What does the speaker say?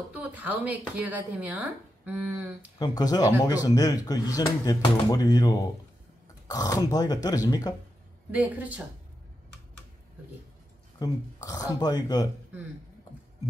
또 다음에 기회가 되면 그럼 그서 안목에서 내일 그 이재명 대표 머리 위로 큰 바위가 떨어집니까? 네, 그렇죠. 여기. 그럼 큰 바위가.